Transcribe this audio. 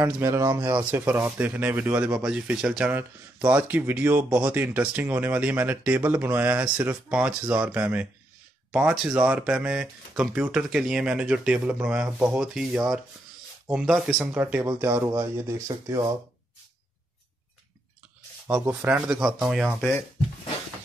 Friends, मेरा नाम है आसिफ और आप देख रहे हैं वीडियो वाले बाबा जी ऑफिशियल चैनल। तो आज की वीडियो बहुत ही इंटरेस्टिंग होने वाली है। मैंने टेबल बनवाया है सिर्फ 5000 रुपये में। 5000 रुपये में कंप्यूटर के लिए मैंने जो टेबल बनवाया है बहुत ही यार उम्दा किस्म का टेबल तैयार हुआ है। ये देख सकते हो आप। आपको फ्रंट दिखाता हूँ यहाँ पे।